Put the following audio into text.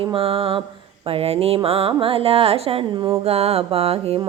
മാം. പഴനി മാമല ഷൺമുഖ പാഹി.